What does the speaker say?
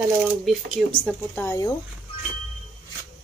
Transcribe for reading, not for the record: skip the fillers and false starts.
Dalawang beef cubes na po tayo.